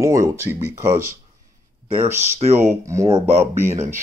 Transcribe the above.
Loyalty, because they're still more about being in